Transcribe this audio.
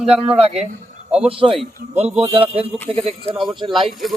জানানোর আগে অবশ্যই বলবো, যারা ফেসবুক থেকে দেখছেন অবশ্যই লাইক এবং